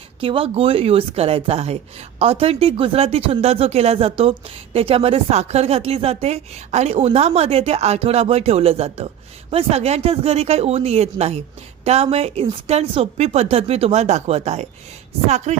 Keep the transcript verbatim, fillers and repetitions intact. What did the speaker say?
किंवा गूळ यूज करायचा आहे. ऑथेंटिक गुजराती छुंदा जो केला जातो त्याच्यामध्ये साखर घातली जाते आणि उन्हामध्ये ते आठवडाभर ठेवलं जातं. पण सगळ्यांच्याच घरी काही ऊन येत नाही, त्यामुळे इन्स्टंट सोपी पद्धत मी तुम्हाला दाखवत आहे. साखरे.